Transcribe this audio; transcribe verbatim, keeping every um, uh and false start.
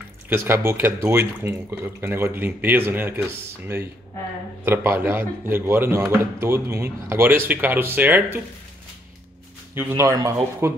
Porque esse caboclo que é doido com, com o negócio de limpeza, né? Aqueles meio É. atrapalhado. E agora não, agora todo mundo. Agora eles ficaram certo e o normal ficou.